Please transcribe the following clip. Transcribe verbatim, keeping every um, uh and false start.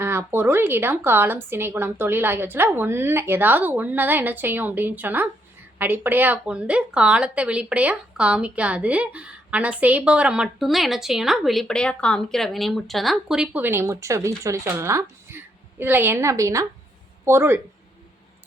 பொருள், இடம், காலம், சினைகுணம், தொழில் ஆகியவற்றில் ஒன்று ஏதாவது ஒன்றை தான் என்ன செய்யும் அப்படின்னு சொன்னால் அடிப்படையாக கொண்டு காலத்தை வெளிப்படையாக காமிக்காது. ஆனால் செய்பவரை மட்டும்தான் என்ன செய்யும்னா வெளிப்படையாக காமிக்கிற வினைமுற்றை தான் குறிப்பு வினைமுற்று அப்படின்னு சொல்லி சொல்லலாம். இதில் என்ன அப்படின்னா பொருள்.